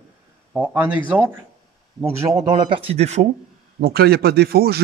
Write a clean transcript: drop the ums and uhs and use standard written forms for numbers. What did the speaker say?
Alors, un exemple, donc je rentre dans la partie défaut. Donc là, il n'y a pas de défaut. Je